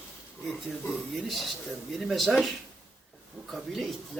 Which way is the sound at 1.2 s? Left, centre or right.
Centre.